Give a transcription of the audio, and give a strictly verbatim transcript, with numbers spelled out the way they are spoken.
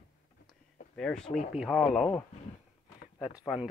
There's Sleepy Hollow. That's fun.